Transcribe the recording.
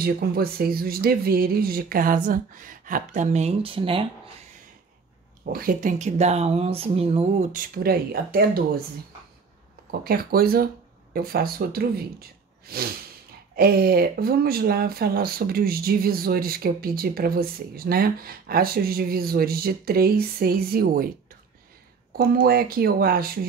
Com vocês os deveres de casa rapidamente, né? Porque tem que dar 11 minutos por aí, até 12. Qualquer coisa eu faço outro vídeo. Vamos lá falar sobre os divisores que eu pedi para vocês, né? Acho os divisores de 3, 6 e 8. Como é que eu acho os